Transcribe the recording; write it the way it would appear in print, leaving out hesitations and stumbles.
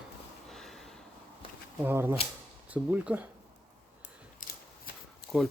Гарна цибулька. Коль.